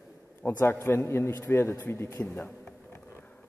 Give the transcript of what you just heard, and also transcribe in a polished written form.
Und sagt, wenn ihr nicht werdet wie die Kinder.